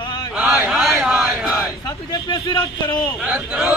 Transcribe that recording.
हाय हाय हाय हाय। सातवीं जेपीएससी रद्द करो, रद्द करो।